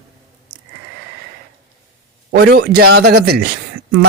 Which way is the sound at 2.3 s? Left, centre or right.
Right.